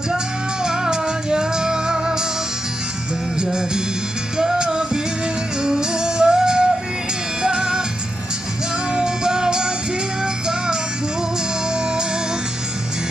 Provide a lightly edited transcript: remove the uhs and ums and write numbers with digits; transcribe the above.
Segalanya menjadi lebih indah. Kau bawa cintaku.